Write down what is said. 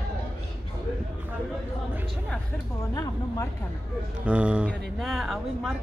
Çi ne xir bane hevno marka ne. Yani ne ew marka.